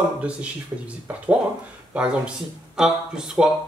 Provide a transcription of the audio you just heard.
De ces chiffres est divisible par 3. Hein. Par exemple, si 1 plus 3